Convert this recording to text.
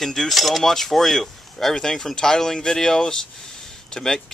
Can do so much for you. Everything from titling videos to make